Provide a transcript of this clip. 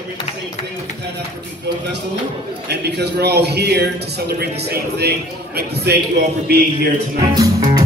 The same thing with the Pan-African Film Festival, and because we're all here to celebrate the same thing, I'd like to thank you all for being here tonight.